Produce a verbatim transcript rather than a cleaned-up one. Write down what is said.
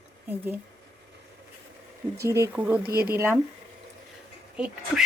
এই যে জিরে গুঁড়ো দিয়ে দিলাম একটু।